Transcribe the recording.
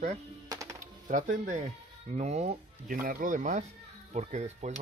Traten de no llenarlo de más porque después.